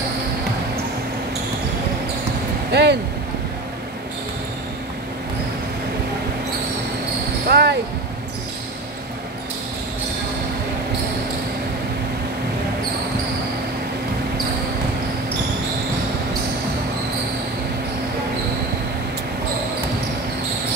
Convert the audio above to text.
10. 5.